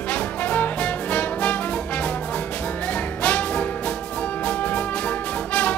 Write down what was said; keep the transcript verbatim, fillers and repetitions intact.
(no speech)